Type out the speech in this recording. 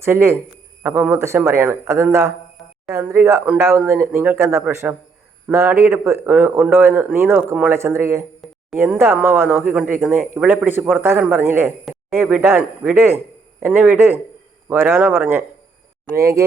ചെല്ല്. അപ്പോൾ മുത്തശ്ശൻ പറയാണ്, അതെന്താ ചന്ദ്രിക ഉണ്ടാകുന്നതിന് നിങ്ങൾക്കെന്താ പ്രശ്നം? നാടിയെടുപ്പ് ഉണ്ടോ എന്ന് നീ നോക്കും മോളെ ചന്ദ്രികയെ. എന്താ അമ്മാവാ നോക്കിക്കൊണ്ടിരിക്കുന്നേ? ഇവളെ പിടിച്ച് പുറത്താക്കാൻ പറഞ്ഞില്ലേ? ഏ വിടാൻ, വിട്, എന്നെ വിട്, വരാനാ പറഞ്ഞേ. മേഘ.